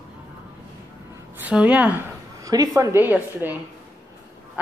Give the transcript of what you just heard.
So yeah, pretty fun day yesterday.